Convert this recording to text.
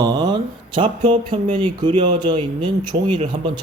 좌표 평면이 그려져 있는 종이를 한번.